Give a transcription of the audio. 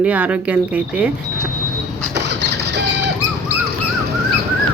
ఆరోగ్యానికి అయితే.